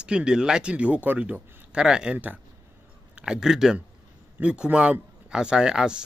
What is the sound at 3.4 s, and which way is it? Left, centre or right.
Speech, centre.